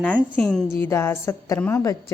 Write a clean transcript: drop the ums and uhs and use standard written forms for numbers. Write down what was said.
نند سنگھ جی دا 70واں بچن۔